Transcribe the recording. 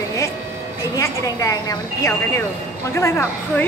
อย่างงี้ไอเนี้ยไอแดงๆเนี่ยมันเกี่ยวกันอยู่ มันก็เลยแบบเฮ้ย